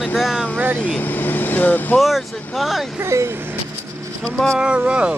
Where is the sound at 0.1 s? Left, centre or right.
Centre.